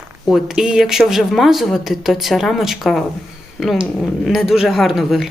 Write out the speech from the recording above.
От, і якщо вже вмазувати, то ця рамочка, ну, не дуже гарно виглядає.